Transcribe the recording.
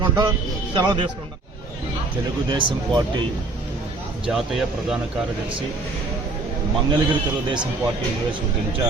సెలవు తీసుకుంటాం. తెలుగుదేశం పార్టీ జాతీయ ప్రధాన కార్యదర్శి, మంగళగిరి తెలుగుదేశం పార్టీ నియోజకవర్గ ఇన్ఛార్జ్.